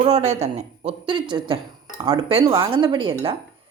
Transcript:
ചൂടോടെ തന്നെ, ഒത്തിരി അടുപ്പേന്ന് വാങ്ങുന്ന പടിയല്ല.